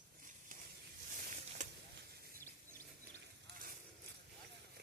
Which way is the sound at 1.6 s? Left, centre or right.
Right.